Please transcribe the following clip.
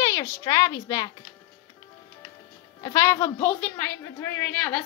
Get your Strabbies back. If I have them both in my inventory right now, that's